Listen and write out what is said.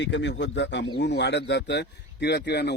कमी होत ऊन वाढत जातं, तिळा तिळानं.